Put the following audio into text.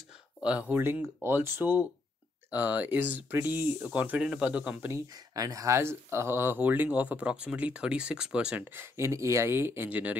Holding also is pretty confident about the company and has a holding of approximately 36% in AIA Engineering.